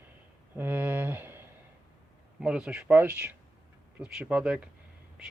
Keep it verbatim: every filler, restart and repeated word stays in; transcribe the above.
Yy, może coś wpaść przez przypadek.